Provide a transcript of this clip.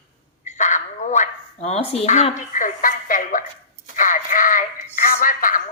สามงวด อ๋อ สี่ห้า ตามที่เคยตั้งใจว่าค่ะใช่ค่าว่าสาม